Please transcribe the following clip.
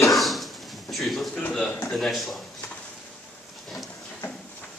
Truth. Let's go to the next slide.